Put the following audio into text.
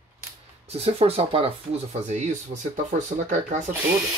Se você forçar o parafuso a fazer isso, você está forçando a carcaça toda.